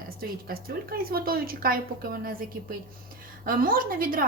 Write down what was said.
Стоїть кастрюлька із водою, чекаю, поки вона закипить. Можна відразу.